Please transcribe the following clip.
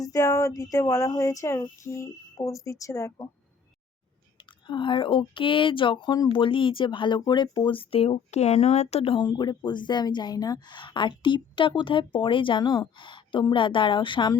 দিতে বলা হয়েছে, আর কি পোজ দিচ্ছে দেখো। আর ওকে যখন বলি যে ভালো করে পোজ দে, ও কেন এত ঢং করে পোজ দেয় আমি জানি না। আর টিপটা কোথায় পড়ে জানো তোমরা? দাঁড়াও, সামনে।